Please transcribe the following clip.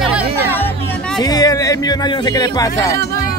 Sí, el millonario no sé qué le pasa.